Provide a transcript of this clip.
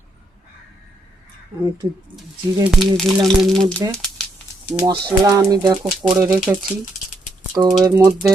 আমি একটু জিরে দিয়ে দিলাম এর মধ্যে। মশলা আমি দেখো করে রেখেছি, তো এর মধ্যে।